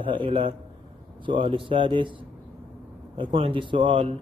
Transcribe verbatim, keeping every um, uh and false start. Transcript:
إلى السؤال السادس. يكون عندي السؤال.